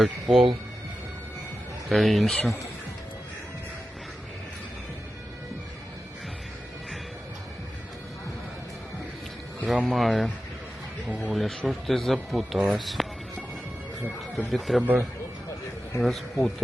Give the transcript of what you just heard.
Пол та інше. Хромає. Гуля, що ж ти запуталась? Тобі треба розпутати.